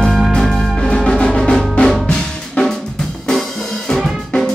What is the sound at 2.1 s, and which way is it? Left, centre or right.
Drum, centre.